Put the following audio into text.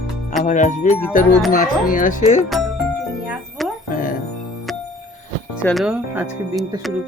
আবার আসবে গীতা, রোজ মাছ নিয়ে আসে। ভালো কিছু নিয়ে আসবো। হ্যাঁ, চলো আজকের দিনটা শুরু।